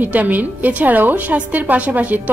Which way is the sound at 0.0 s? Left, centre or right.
Right.